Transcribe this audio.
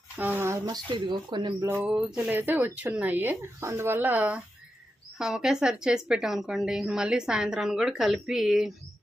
Almost ఇదిగో కొన్ని బ్లౌజులు అయితే వచ్చున్నాయి. అందువల్ల ఒకేసారి చేసి పెట్టామనుకోండి, మళ్ళీ సాయంత్రానికి కూడా కలిపి.